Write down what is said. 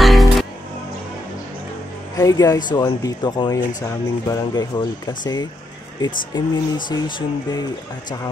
Hey guys, so andito ako ngayon sa aming barangay hall kasi it's immunization day at saka